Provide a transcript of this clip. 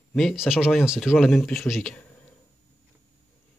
Mais ça change rien, c'est toujours la même puce logique.